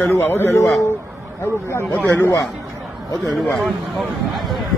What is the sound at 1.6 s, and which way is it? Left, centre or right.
Speech, left.